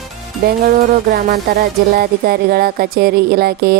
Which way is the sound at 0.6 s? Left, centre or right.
Centre.